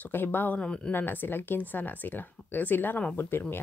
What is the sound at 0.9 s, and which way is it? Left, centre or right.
Speech, left.